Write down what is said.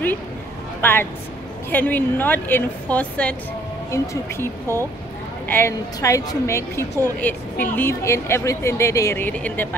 But can we not enforce it into people and try to make people believe in everything that they read in the Bible?